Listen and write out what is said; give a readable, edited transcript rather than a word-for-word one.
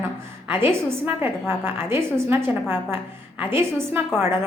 అదే చూసి మా పెద్ద పాప, అదే చూసి మా చిన్న పాప, అదే చూసి మా కోడలు.